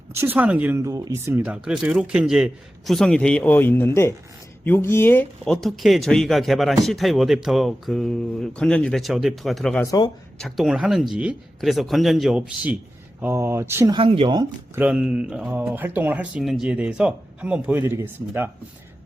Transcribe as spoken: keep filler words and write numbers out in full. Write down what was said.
취소하는 기능도 있습니다. 그래서 이렇게 이제 구성이 되어 있는데 여기에 어떻게 저희가 개발한 C타입 어댑터, 그 건전지 대체 어댑터가 들어가서 작동을 하는지, 그래서 건전지 없이 어, 친환경 그런 어, 활동을 할 수 있는지에 대해서 한번 보여드리겠습니다.